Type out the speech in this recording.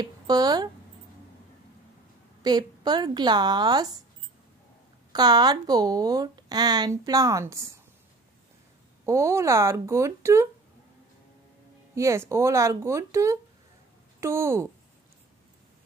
Paper, glass, cardboard and plants. All are good. Yes, all are good too.